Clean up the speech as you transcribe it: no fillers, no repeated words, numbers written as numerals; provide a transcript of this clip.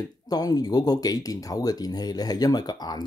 當如果嗰幾件頭嘅電器，你係因為個顏